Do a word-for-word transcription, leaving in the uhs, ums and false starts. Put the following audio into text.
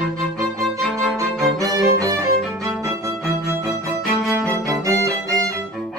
(no speech)